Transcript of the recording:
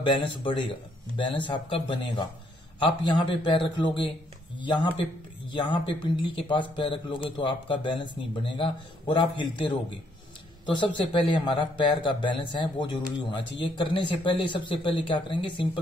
Balance बढ़ेगा, balance आपका बनेगा। आप यहाँ पे पैर रख लोगे, यहाँ पे पिंडली के पास पैर रख लोगे तो आपका बैलेंस नहीं बनेगा और आप हिलते रहोगे। तो सबसे पहले हमारा पैर का बैलेंस है वो जरूरी होना चाहिए। करने से पहले सबसे पहले क्या करेंगे, सिंपल।